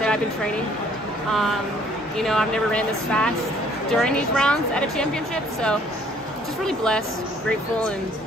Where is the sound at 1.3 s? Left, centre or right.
Centre.